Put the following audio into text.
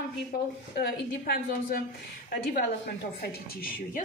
People, it depends on the development of fatty tissue. Yes.